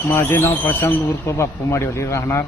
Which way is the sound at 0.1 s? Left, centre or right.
Left.